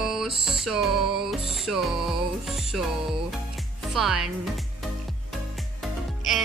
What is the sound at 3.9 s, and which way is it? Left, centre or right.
Speech, centre.